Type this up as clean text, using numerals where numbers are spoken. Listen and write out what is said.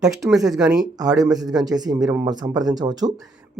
Text message కానీ audio message కానీ చేసి మీరు మమ్మల్ని సంప్రదించవచ్చు.